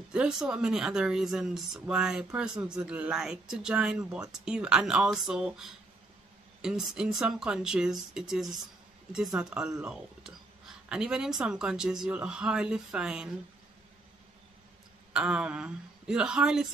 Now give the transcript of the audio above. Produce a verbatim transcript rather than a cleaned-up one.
There's so many other reasons why persons would like to join, but even, and also in in some countries it is it is not allowed, and even in some countries you'll hardly find um you'll hardly see.